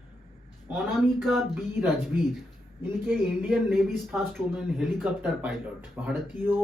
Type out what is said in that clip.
অনামিকা B Rajbir, ইনিকে Indian Navy's first women helicopter pilot, ভারতীয়